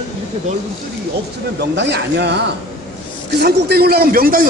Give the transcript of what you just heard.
이렇게 넓은 뜰이 없으면 명당이 아니야. 그 산꼭대기 올라가면 명당이.